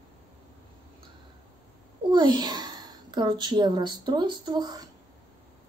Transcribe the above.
Ой, короче, я в расстройствах.